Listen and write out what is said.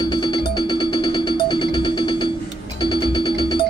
(no speech)